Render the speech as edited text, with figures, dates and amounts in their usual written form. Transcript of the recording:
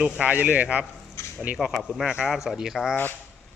ลูกค้าเรื่อยๆครับ วันนี้ก็ขอบคุณมากครับ สวัสดีครับ